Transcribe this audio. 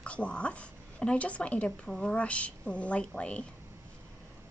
cloth, and I just want you to brush lightly.